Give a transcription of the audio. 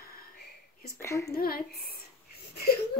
His poor nuts.